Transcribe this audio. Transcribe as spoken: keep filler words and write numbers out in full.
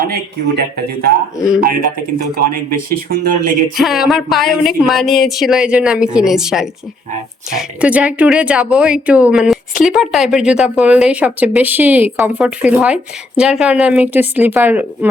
অনেক কিউট একটা জুতা, আর এটাতে কিন্তু ওকে অনেক বেশি সুন্দর লেগেছে। হ্যাঁ, আমার পায়ে অনেক মানিয়েছিল, এই জন্য আমি কিনেছি আর কি। আচ্ছা। তো যাই হোক, ট্যুরে যাবো, একটু মানে স্লিপার টাইপের জুতা পরলেই সবচেয়ে বেশি কমফোর্ট ফিল হয়, যার কারণে আমি একটু স্লিপার।